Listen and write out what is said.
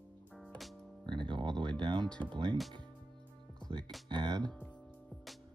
We're going to go all the way down to blank, click add.